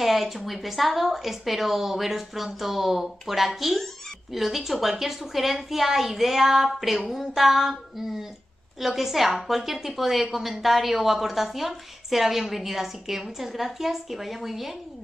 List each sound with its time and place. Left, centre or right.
0.0 s a woman's voice: centre